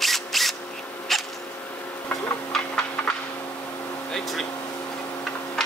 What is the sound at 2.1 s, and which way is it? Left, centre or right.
Printer, left.